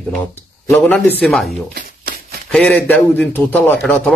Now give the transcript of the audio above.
Bilood laguna dhisi maayo. Ka yaree Daauud in tuuta loo xidho.